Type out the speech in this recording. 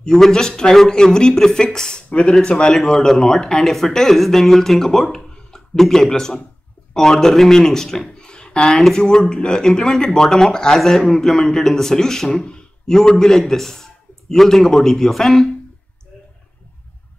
You will just try out every prefix, whether it's a valid word or not, and if it is, then you'll think about dpi plus 1 or the remaining string. And if you would implement it bottom up as I have implemented in the solution, you would be like this. You'll think about dp of n.